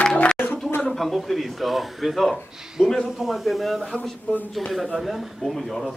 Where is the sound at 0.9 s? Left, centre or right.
Centre.